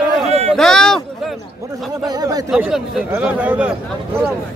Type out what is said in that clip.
দাও।